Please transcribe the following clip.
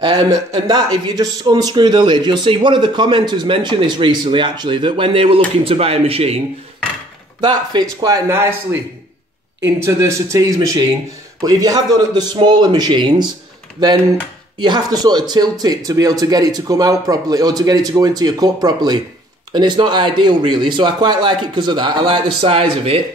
And that, if you just unscrew the lid, you'll see one of the commenters mentioned this recently, actually, that when they were looking to buy a machine, that fits quite nicely into the Citiz machine. But if you have the smaller machines, then you have to sort of tilt it to be able to get it to come out properly, or to get it to go into your cup properly. And it's not ideal, really. So I quite like it because of that. I like the size of it.